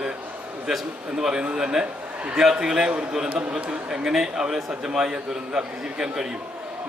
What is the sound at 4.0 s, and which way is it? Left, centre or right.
A man's voice, centre.